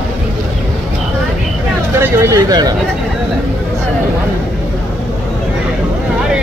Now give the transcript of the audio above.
ഇത്രയ്ക്ക് വലിയ ഇതാണ്.